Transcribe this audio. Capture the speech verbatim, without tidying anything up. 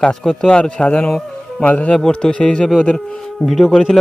কাজ করতো আর শাহজাহানও মাদ্রাসায় পড়তো, সেই হিসাবে ওদের ভিডিও করেছিলাম।